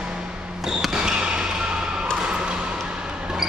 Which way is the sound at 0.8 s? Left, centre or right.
Centre.